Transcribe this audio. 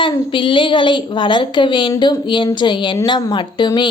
தன் பிள்ளைகளை வளர்க்க வேண்டும் என்ற எண்ணம் மட்டுமே.